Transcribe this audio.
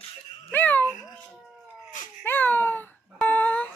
Meow. Meow.